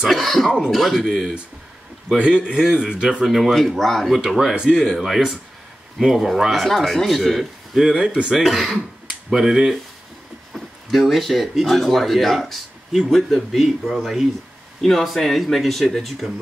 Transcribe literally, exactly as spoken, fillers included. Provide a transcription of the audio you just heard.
I don't know what it is, but his, his is different than what with the rest. Yeah, like it's more of a ride It's not type shit. shit. Yeah, it ain't the same, but it is. Dude, it shit he just like, yeah, he, he with the beat, bro. Like he's, you know what I'm saying? He's making shit that you can